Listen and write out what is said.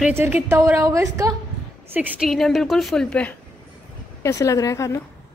Temperature कितना हो रहा होगा इसका? 16 है, बिल्कुल फुल पे। कैसे लग रहा है खाना?